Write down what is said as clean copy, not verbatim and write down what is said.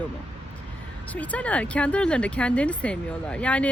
Mu? Şimdi İtalyanlar kendi aralarında kendilerini sevmiyorlar. Yani.